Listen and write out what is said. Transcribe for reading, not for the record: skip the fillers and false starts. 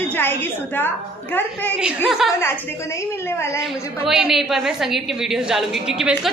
जाएगी सुधा घर पे, क्योंकि इसको नाचने को नहीं मिलने वाला है मुझे पता है। कोई नहीं, पर मैं संगीत के वीडियोस डालूंगी क्योंकि मैं इसको।